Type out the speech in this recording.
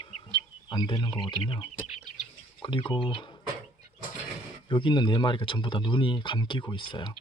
안 되는 거거든요. 그리고 여기 있는 네 마리가 전부 다 눈이 감기고 있어요.